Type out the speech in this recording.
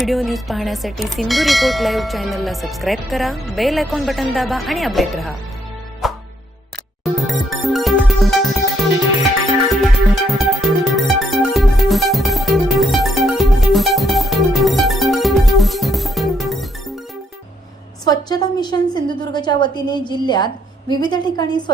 Video news पाहण्यासाठी Sindhu report live चॅनलला subscribe करा, bell icon button दाबा आणि अपडेट रहा. स्वच्छता मिशन सिंधुदुर्गच्या वतीने जिल्ह्यात विविध ठिकाणी.